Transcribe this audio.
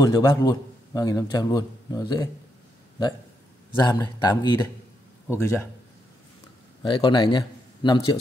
Luôn cho bác luôn, 3.500 luôn, nó dễ. Đấy, RAM đây, 8 GB đây. Ok chưa? Đấy, con này nhé, 5 triệu.